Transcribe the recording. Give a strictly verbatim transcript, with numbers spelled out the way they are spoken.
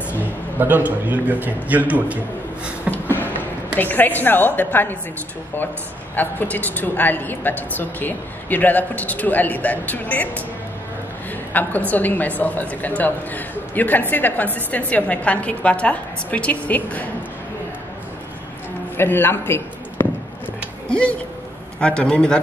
Me. But don't worry, you'll be okay. You'll do okay. Like right now, the pan isn't too hot. I've put it too early, but it's okay. You'd rather put it too early than too late. I'm consoling myself, as you can tell. You can see the consistency of my pancake batter. It's pretty thick and lumpy. Hata mimi that.